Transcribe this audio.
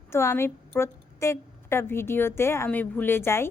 তো আমি প্রত্যেকটা ভিডিওতে আমি ভুলে যাই।